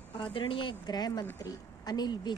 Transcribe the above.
आदरणीय गृह मंत्री अनिल विज।